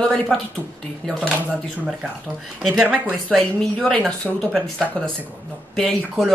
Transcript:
Averli provati tutti gli autoabbronzanti sul mercato e per me questo è il migliore in assoluto per distacco dal secondo, per il colore.